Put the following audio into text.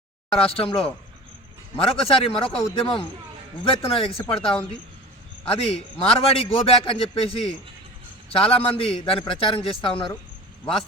రాష్ట్రంలో మరొకసారి మరొక ఉద్యమం ఉవ్వెత్తున ఎగిసిపడతా ఉంది. అది మార్వాడి గో బ్యాక్ అని చెప్పేసి చాలామంది దాన్ని ప్రచారం చేస్తూ ఉన్నారు.